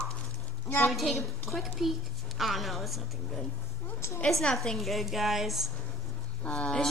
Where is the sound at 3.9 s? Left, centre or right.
Left.